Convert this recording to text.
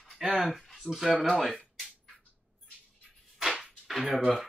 And some Savinelli. We have a